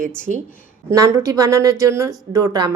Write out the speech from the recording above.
দিয়েছি। নান রুটি বানানোর জন্য ডোটা।